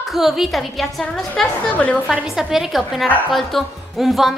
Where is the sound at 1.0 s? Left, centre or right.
Centre.